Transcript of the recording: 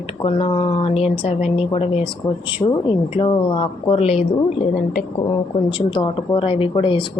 పెట్టుకున్న ఆనియన్స్ అవన్నీ కూడా వేసుకోవచ్చు. ఇంట్లో ఆకుకూర లేదు, లేదంటే కొంచెం తోటకూర అవి కూడా వేసుకోవచ్చు.